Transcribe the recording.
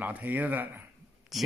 老头子。